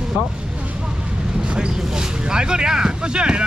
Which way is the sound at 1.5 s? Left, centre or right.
Centre.